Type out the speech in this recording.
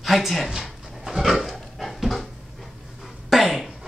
High 10. Bang!